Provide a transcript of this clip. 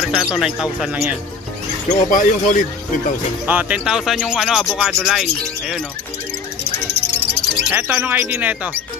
Sa ito, 9,000 lang yan. Yung opa, yung solid, 10,000. Ah, 10,000 yung ano, avocado line. Ayun oh. Eto, anong ID na ito?